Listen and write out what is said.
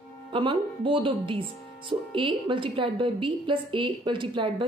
among both of these. So A multiplied by B plus A multiplied by